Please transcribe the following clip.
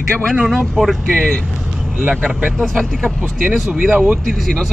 Qué bueno, ¿no? Porque la carpeta asfáltica pues tiene su vida útil y si no se